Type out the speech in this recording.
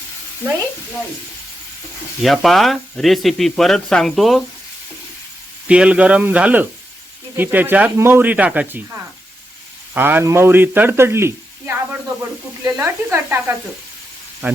नाही. नाही. ह्या पा, रेसिपी परत सांगतो. तेल गरम झालं की त्याच्यात मौरी टाकायची. हा. आणि मौरी तडतडली की आबडधोबड कुटलेलं तिखट टाकायचं. आणि.